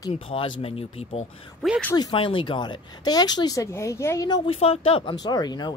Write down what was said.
Pause menu, people. We actually finally got it. They actually said, hey, yeah, you know, we fucked up. I'm sorry, you know.